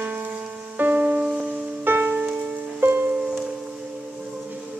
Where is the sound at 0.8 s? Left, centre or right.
Right.